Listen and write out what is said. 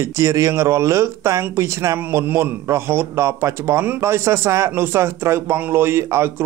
ជារៀងរាល់លើកតាំងពីឆ្នាំមុនៗរហូតដល់បច្ចុប្បន្ន ដោយសិស្សានុសិស្សត្រូវបង់លុយឲ្យគ្រូ។